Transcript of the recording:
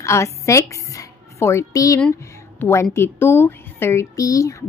6, 14, 22, 30,